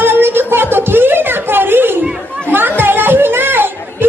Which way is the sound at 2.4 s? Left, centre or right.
Right.